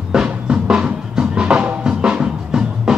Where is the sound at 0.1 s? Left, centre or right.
Centre.